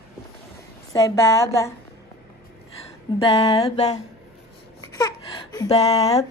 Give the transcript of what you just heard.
Say bye bye. Bye bye. Bye.